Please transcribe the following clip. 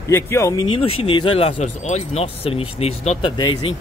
E aqui, ó, o menino chinês, olha lá, senhores. Olha, nossa, menino chinês, nota 10, hein?